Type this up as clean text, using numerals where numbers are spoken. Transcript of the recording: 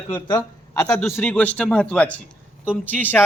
कळतं. आता दुसरी गोष्ट महत्वाची, तुमची शाळा.